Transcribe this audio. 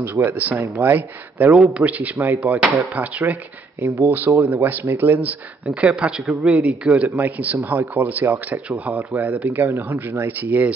Work the same way. They're all British made by Kirkpatrick in Walsall in the West Midlands, and Kirkpatrick are really good at making some high quality architectural hardware. They've been going 180 years.